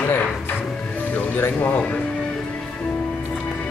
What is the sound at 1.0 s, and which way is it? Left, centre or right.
Music, left.